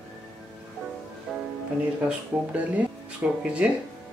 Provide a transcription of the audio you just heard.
पनीर का स्कूप डालिए, स्कूप कीजिए।